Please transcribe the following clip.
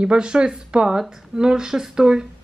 Небольшой спад 0,6.